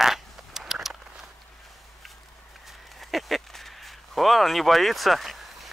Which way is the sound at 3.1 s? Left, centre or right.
Centre.